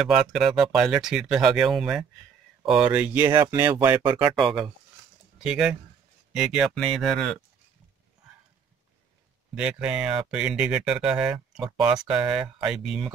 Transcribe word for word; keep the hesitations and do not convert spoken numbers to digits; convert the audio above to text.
बात कर रहा था, पायलट सीट पे आ गया हूँ मैं। और ये है अपने वाइपर का टॉगल, ठीक है। एक ये अपने इधर देख रहे हैं आप, इंडिकेटर का है और पास का है, हाई बीम।